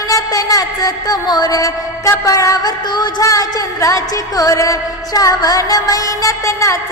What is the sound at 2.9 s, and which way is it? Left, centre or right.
Music, left.